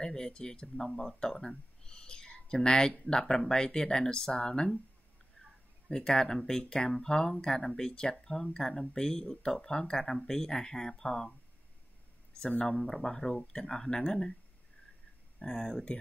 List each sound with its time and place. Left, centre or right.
0.0 s speech: centre
5.9 s speech: centre
12.4 s speech: left
12.7 s speech: centre
15.3 s speech: centre